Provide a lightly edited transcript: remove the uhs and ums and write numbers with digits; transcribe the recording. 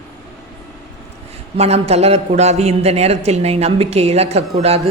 மனம் தளரக்கூடாது. இந்த நேரத்தில் நீ நம்பிக்கை இழக்கக்கூடாது.